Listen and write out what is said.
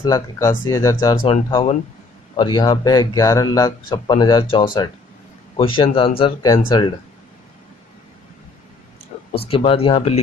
10,81,458 और यहाँ पे है 11,56,064। Question answer cancelled. उसके बाद यहाँ पे।